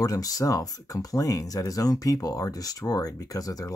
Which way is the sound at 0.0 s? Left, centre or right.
Left.